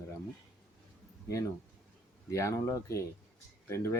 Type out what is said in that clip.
రాము. నేను ధ్యానంలోకి రెండు